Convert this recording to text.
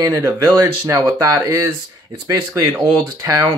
Canada Village. Now what that is, it's basically an old town.